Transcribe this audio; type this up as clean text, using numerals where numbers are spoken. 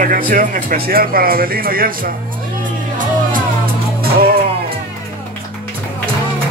Canción especial para Abelino y Elsa. Oh.